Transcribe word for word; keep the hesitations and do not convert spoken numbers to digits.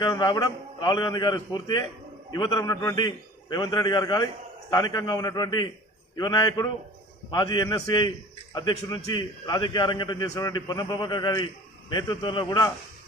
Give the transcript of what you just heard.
రావడం రాహుల్ గాంధీ గారి స్ఫూర్తి. యువతరం ఉన్నటువంటి రేవంత్ రెడ్డి గారు కానీ, స్థానికంగా ఉన్నటువంటి యువ నాయకుడు, మాజీ ఎన్ఎస్యూఐ అధ్యక్షుడి నుంచి రాజకీయ అరంగేట్రం చేసినటువంటి పొన్నం ప్రభాకర్ గారి నేతృత్వంలో కూడా.